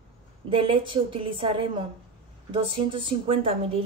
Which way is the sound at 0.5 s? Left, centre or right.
Right.